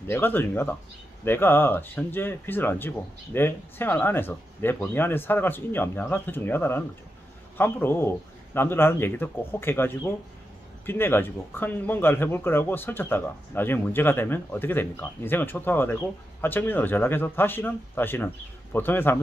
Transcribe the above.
내가 더 중요하다. 내가 현재 빚을 안 지고 내 생활 안에서 내 범위 안에서 살아갈 수 있냐 없냐가 더 중요하다라는 거죠. 함부로 남들 하는 얘기 듣고 혹해가지고 빚내가지고 큰 뭔가를 해볼 거라고 설쳤다가 나중에 문제가 되면 어떻게 됩니까? 인생은 초토화가 되고 하청민으로 전락해서 다시는 보통의 삶을.